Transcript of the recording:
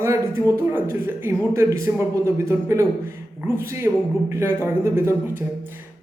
রীতিমতো রাজ্য এই মুহূর্তে ডিসেম্বর পর্যন্ত বেতন পেলেও গ্রুপ সি এবং গ্রুপ ডিরা তারা কিন্তু বেতন পাচ্ছে না।